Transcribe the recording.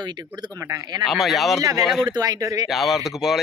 வீட்டுக்கு கொடுத்துக்க மாட்டாங்க. ஏன்னா ஆமா, வியாபாரத்துக்கு விலை கொடுத்து வாங்கிட்டு வருவேன். வியாபாரத்துக்கு போகல.